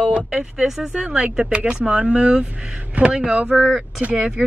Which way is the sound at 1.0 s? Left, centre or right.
Right.